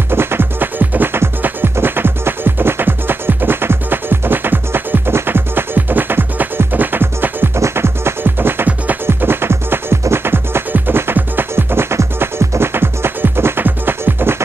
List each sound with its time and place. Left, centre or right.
0.1 s music: right
7.5 s music: right